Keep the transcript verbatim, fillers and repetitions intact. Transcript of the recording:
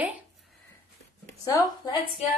So let's go.